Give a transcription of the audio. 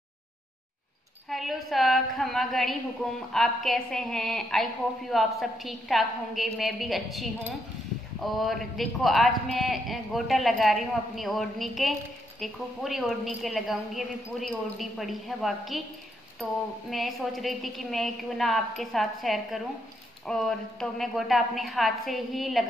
Hello sir, खमा गणी हुकुम, आप कैसे हैं? I hope you आप सब ठीक ठाक होंगे। मैं भी अच्छी हूँ। और देखो आज मैं गोटा लगा रही हूँ अपनी ओढ़नी के। देखो पूरी ओढ़नी के लगाऊंगी, अभी पूरी ओढ़नी पड़ी है बाकी। तो मैं सोच रही थी कि मैं क्यों ना आपके साथ शेयर करूँ, और तो मैं गोटा अपने हाथ से ही लगा।